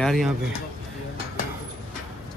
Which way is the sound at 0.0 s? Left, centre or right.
Centre.